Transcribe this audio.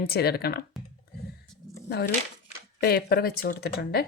ചെയ്തെടുക്കണം. ഒരു പേപ്പർ വെച്ച് കൊടുത്തിട്ടുണ്ട്.